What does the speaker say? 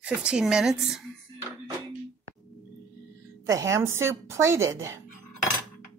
15 minutes. The ham soup plated.